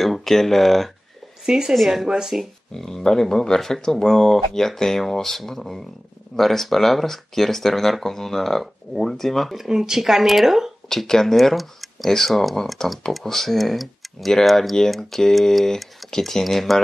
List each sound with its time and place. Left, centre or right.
0.0 s speech: centre
1.4 s a woman's voice: centre
1.8 s speech: centre
2.0 s speech: centre
2.7 s speech: centre
9.7 s speech: centre
10.9 s speech: centre